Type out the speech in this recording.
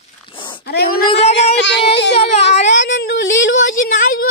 అరే నేను నీళ్ళు పోసి.